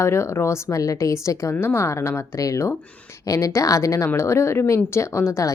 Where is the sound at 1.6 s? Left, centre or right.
Left.